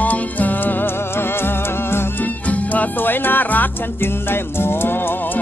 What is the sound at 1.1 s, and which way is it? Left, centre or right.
Music, left.